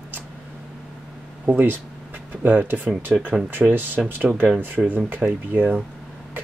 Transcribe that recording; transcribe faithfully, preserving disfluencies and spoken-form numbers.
All these uh, different uh, countries, I'm still going through them. K B L,